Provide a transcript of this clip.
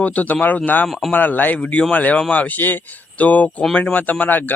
તો તમારું નામ અમારા લાઈવ વિડીયોમાં લેવામાં આવશે. તો કોમેન્ટમાં તમારા.